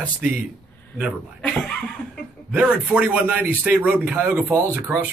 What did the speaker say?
That's the, never mind. They're at 4190 State Road in Cuyahoga Falls, across